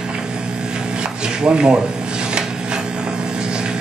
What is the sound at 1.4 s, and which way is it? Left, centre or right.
Speech, right.